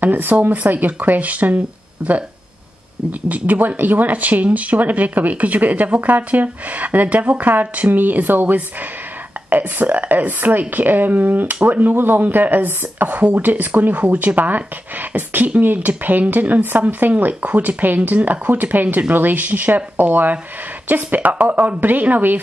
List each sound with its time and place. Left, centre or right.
0.0 s speech: right